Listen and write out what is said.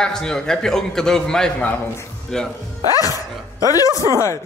Vraag is nu ook, heb je ook een cadeau voor mij vanavond? Ja. Echt? Ja. Heb je ook voor mij?